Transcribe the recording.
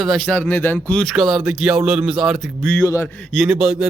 Arkadaşlar neden? Kuluçkalardaki yavrularımız artık büyüyorlar. Yeni balıklar.